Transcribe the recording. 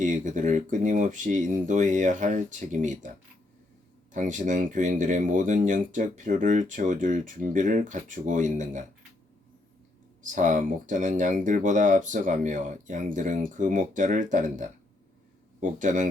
그들을 끊임없이 인도해야 할 책임이 있다. 당신은 교인들의 모든 영적 필요를 채워줄 준비를 갖추고 있는가? 4. 목자는 양들보다 앞서가며 양들은 그 목자를 따른다. 목자는